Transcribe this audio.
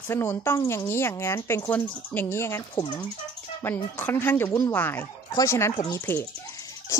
สนุนต้องอย่างนี้อย่างนั้น เป็นคนอย่างนี้อย่างนั้นผม มันค่อนข้างจะวุ่นวาย เพราะฉะนั้นผมมีเพจ